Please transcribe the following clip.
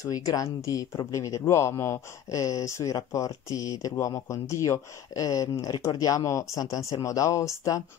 Sui grandi problemi dell'uomo, sui rapporti dell'uomo con Dio. Ricordiamo Sant'Anselmo d'Aosta.